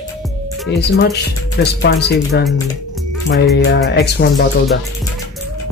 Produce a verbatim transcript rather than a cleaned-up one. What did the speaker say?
Is much responsive than my uh, X one bottle dock.